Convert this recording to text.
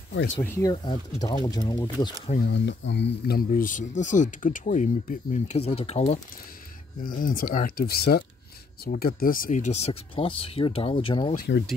All right, so here at Dollar General, look at this crayon numbers. This is a good toy. I mean, kids like to color. It's an active set. So we'll get this, ages 6 plus. Here, Dollar General. Here,